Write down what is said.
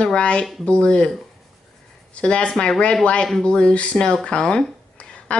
The right blue. So that's my red, white, and blue snow cone. I'm